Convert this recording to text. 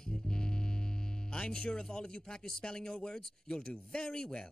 I'm sure if all of you practice spelling your words, you'll do very well.